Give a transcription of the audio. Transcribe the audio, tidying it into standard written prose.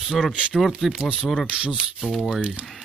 44 по 46.